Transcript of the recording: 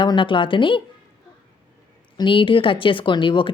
ఉన్న క్లాత్ని నీట్గా కట్ చేసుకోండి.